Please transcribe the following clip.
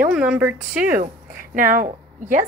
Meal number 2. Now, yes,